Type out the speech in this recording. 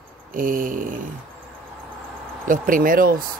Los primeros.